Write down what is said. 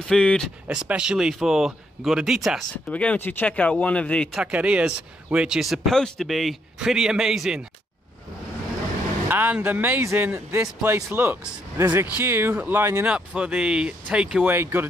Food, especially for gorditas. We're going to check out one of the taquerias, which is supposed to be pretty amazing. And amazing this place looks. There's a queue lining up for the takeaway.